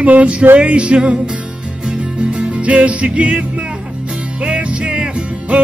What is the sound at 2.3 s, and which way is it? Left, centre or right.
Music, right.